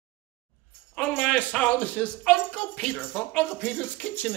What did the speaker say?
On my side, this is Uncle Peter from Uncle Peter's Kitchen.